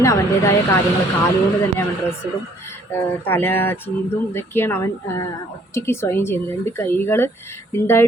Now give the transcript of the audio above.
അവന്റേതായ കാര്യങ്ങൾ കാലുകൊണ്ട് തന്നെ അവൻ ഡ്രസ്സിടും, തല ചീന്തും, ഇതൊക്കെയാണ് അവൻ ഒറ്റയ്ക്ക് സ്വയം ചെയ്യുന്നത്. രണ്ട് കൈകൾ ഉണ്ടായിട്ട്.